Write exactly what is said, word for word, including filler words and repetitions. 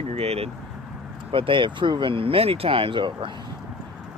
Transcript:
Segregated, but they have proven many times over.